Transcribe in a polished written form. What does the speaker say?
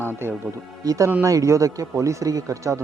ಅಂತ ಹೇಳ್ಬೋದು. ಈತನನ್ನ ಹಿಡಿಯೋದಕ್ಕೆ ಪೊಲೀಸರಿಗೆ ಖರ್ಚಾದ.